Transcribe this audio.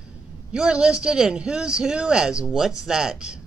You're listed in Who's Who as What's That?